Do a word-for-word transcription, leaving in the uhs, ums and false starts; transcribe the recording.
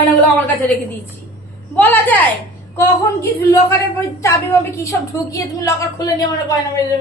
গয়নাগুলো আমার কাছে রেখে দিয়েছি। বলা যায় কখন কি লকারের পর চাবি মাবি কি সব ঢুকিয়ে তুমি লকার খুলে নিয়ে আমার গয়না মেরে।